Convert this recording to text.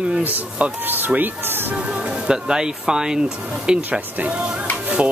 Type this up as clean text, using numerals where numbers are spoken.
Of sweets that they find interesting.